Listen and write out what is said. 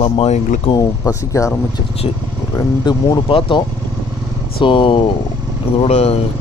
ஆமாம், எங்களுக்கும் பசிக்க ஆரம்பிச்சிருச்சு. 2-3 பார்த்தோம். ஸோ இதோட.